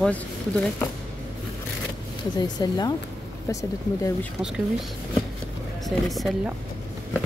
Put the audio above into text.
Rose poudré. Vous avez celle-là. Je sais pas s'il y a d'autres modèles. Oui, je pense que oui. Vous avez celle-là.